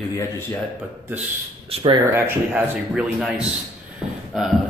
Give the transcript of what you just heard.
Do the edges yet, but this sprayer actually has a really nice